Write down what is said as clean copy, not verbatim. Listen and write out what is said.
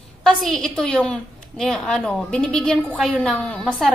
Kasi ito yung ano, binibigyan ko kayo ng masarap.